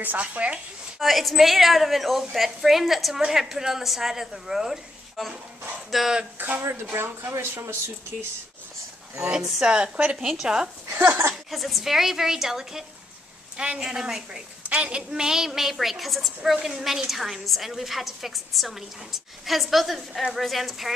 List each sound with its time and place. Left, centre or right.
0.0 s speech: right
0.9 s a woman's voice: centre
6.3 s speech: right
6.6 s speech: right
9.3 s a woman's voice: centre
9.7 s speech: right
10.1 s a woman's voice: centre
11.0 s speech: right
11.5 s a woman's voice: centre
14.7 s a woman's voice: right; by 20.9 s centre